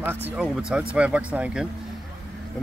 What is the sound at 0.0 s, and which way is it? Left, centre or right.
Speech, centre.